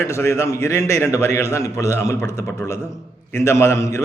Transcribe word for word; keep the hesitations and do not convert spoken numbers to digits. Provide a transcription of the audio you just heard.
எட்டு சதவீதம் இரண்டு இரண்டு வரிகள் தான் இப்பொழுது அமல்படுத்தப்பட்டுள்ளது. இந்த மாதம்.